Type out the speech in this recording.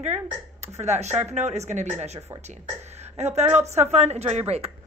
For that sharp note is going to be measure 14. I hope that helps. Have fun. Enjoy your break.